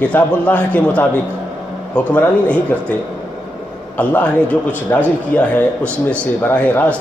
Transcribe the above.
किताबुल्लाह के मुताबिक हुक्मरानी नहीं करते, अल्लाह ने जो कुछ नाजिल किया है उसमें से बराह रास्त।